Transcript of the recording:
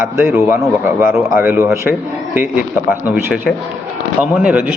દઈ રોવાનો વારો આવેલો હશે, તે એક તપાસનો વિષય છે. અમોને રજિસ્ટર.